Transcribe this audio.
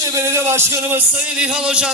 Belediye Başkanımız Sayın İlhan Hocam.